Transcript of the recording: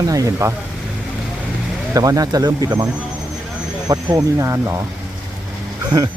างในเห็นปะ แต่ว่าน่าจะเริ่มปิดแล้วมั้ง วัดโพมีงานเหรอ?